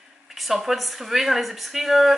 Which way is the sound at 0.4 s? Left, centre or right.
Centre.